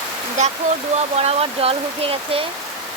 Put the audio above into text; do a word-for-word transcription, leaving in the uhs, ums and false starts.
দেখো ডোয়া বরাবর জল উঠে গেছে।